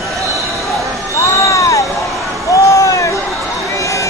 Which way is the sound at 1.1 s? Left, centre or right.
Left.